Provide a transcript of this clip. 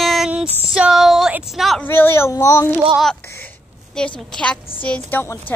And so it's not really a long walk. There's some cactuses. Don't want to.